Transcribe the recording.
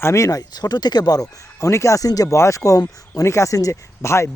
আমি নয়, ছোট থেকে বড় অনেকে আছেন যে বয়স কম, অনেকে আছেন যে ভাই।